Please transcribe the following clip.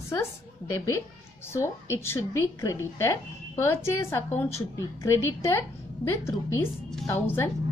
Is debit, so it should be credited. Purchase account should be credited with rupees 1000.